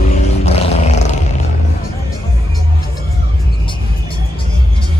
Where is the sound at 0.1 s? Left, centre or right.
Left.